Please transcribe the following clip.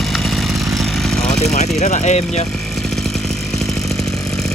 Đó, tiếng máy thì rất là êm nha.